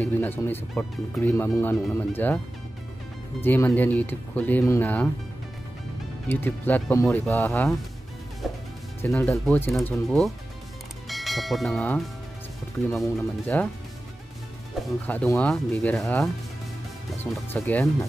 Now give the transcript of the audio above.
Gri na·songni support gri mamungan ong·na man·ja. Je mandean YouTube kulimingna YouTube platform-o re·baaha. Channel dal·bo, channel chonbo support nanga, support gri mamung ong·na man·ja. Ang ka·donga, bebe ra·a, na·song dakchakgen.